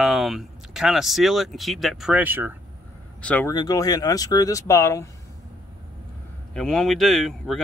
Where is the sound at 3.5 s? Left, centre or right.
Centre.